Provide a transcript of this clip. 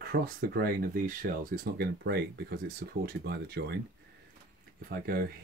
Across the grain of these shelves, it's not going to break because it's supported by the join. If I go